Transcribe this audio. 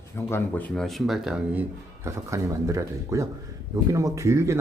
현관 보시면 신발장이 6칸이 만들어져 있고요. 여기는 뭐 길게.